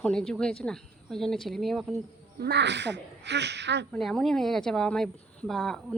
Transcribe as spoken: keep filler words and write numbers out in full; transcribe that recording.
ফোনের যুগ হয়েছে না, ওই জন্য ছেলে মেয়েও এখন সব মানে এমনই হয়ে গেছে, বাবা মাই বা।